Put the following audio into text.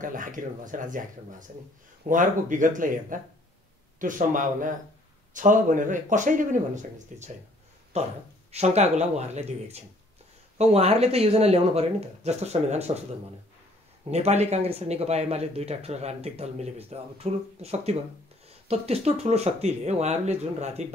हाँकिरहनु भएको छ, राज्य हाँकिरहनु भएको छ नि, उहाँहरूको विगतलाई हेर्दा त्यो सम्भावना छ भनेर कसैले पनि भन्न सक्ने स्थिति छैन। तर शङ्काको लागि उहाँहरूलाई दियो एकछिन। उहाँहरूले त योजना ल्याउनु पर्यो नि त। जस्तो संविधान संशोधन भन्यो, नेपाली काङ्ग्रेस र नेकपा एमाले दुईटा ठुला राजनीतिक दल मिलेपछि त अब ठुलो शक्ति भयो। त त्यस्तो ठुलो शक्तिले उहाँहरूले जुन राति।